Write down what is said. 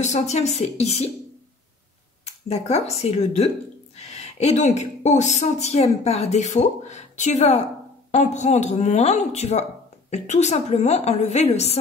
Le centième, c'est ici. D'accord? C'est le 2. Et donc, au centième par défaut, tu vas en prendre moins. Donc, tu vas tout simplement enlever le 5.